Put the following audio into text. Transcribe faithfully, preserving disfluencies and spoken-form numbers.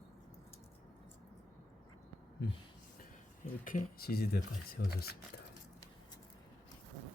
음, 이렇게 지지대까지 세워졌습니다.